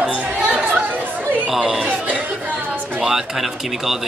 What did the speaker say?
Of what kind of chemical